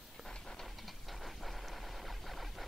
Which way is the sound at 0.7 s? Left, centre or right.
Centre.